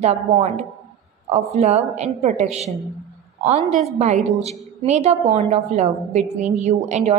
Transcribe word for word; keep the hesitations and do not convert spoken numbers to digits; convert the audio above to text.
The bond of love and protection. On this Bhai Dooj, may the bond of love between you and your